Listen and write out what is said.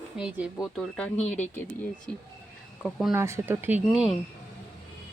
এই যে বোতলটা নিয়ে রেখে দিয়েছি, কখন আসে তো ঠিক নেই।